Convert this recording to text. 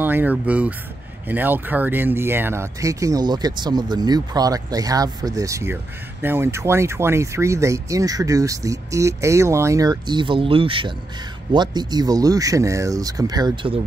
Aliner booth in Elkhart, Indiana, taking a look at some of the new product they have for this year. Now in 2023, they introduced the Aliner Evolution. What the Evolution is compared to the